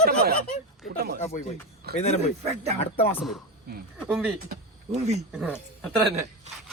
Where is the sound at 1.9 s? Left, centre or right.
Left.